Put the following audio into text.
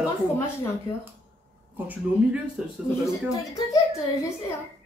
Quand le fromage, il a un cœur. Quand tu le mets au milieu, ça s'appelle au cœur. T'inquiète, je sais. Hein.